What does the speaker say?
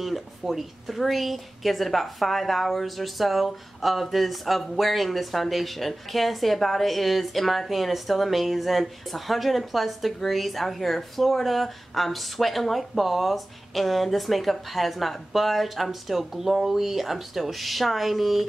1543. Gives it about 5 hours or so of wearing this foundation. I can't say about it is, in my opinion, it's still amazing. It's 100 and plus degrees out here in Florida. I'm sweating like balls, and this makeup has not budged. I'm still glowy. I'm still shiny.